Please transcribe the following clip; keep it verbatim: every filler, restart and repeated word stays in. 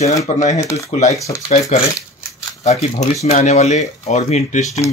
Channel पर नए हैं तो इसको लाइक सब्सक्राइब करें ताकि भविष्य में आने वाले और भी इंटरेस्टिंग।